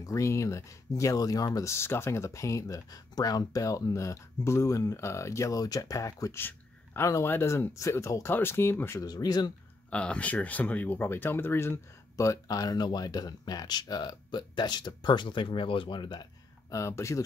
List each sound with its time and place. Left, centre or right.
0.0 s speech: left
1.7 s speech: left
6.3 s a sound: left
7.2 s speech: left
8.3 s speech: left
9.0 s speech: left
9.8 s speech: centre; by 16.3 s left
16.7 s speech: left